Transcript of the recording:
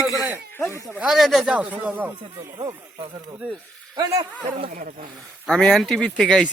আরে যাও, সোজা যাও। আমি এনটিভি থেকে আইছি।